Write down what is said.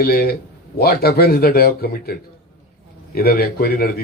What offence that I have committed? ಏನಾದ್ರು enquiry ನಡೆದಿ?